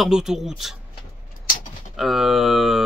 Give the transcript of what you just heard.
D'autoroute.